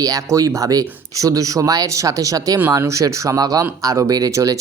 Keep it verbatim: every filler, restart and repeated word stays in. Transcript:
একইভাবে, শুধু সময়ের সাথে সাথে মানুষের সমাগম আরও বেড়ে চলেছে।